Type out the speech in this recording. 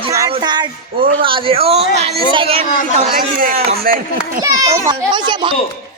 Third, third. O baje, o baje. Second. Come back, come back.